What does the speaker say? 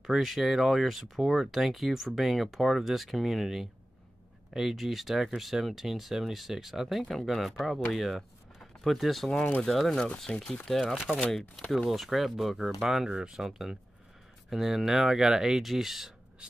Appreciate all your support. Thank you for being a part of this community. AG Stacker 1776. I think I'm going to probably put this along with the other notes and keep that. I'll probably do a little scrapbook or a binder or something. And then now I got an AG